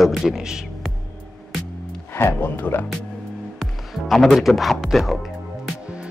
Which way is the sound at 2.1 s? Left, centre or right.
Left.